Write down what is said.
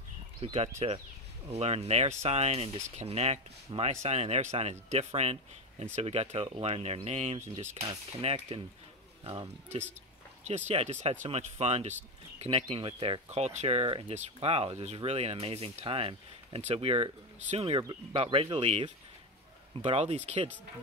We got to learn their sign and just connect. My sign and their sign is different. And so we got to learn their names and just kind of connect and just had so much fun just connecting with their culture and just, wow, it was really an amazing time. And so soon we were about ready to leave, but all these kids,